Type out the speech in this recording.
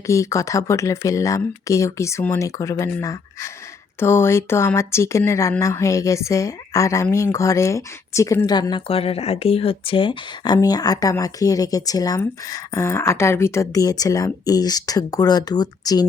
কি কথা বলে ফেললাম, কেউ কিছু মনে করবেন না। তো এই তো আমার চিকেন রান্না হয়ে গেছে। আর আমি ঘরে চিকেন রান্না করার আগেই হচ্ছে আমি আটা মাখিয়ে রেখেছিলাম। আটার ভিতর দিয়েছিলাম ইস্ট, গুঁড়ো দুধ, চিনি।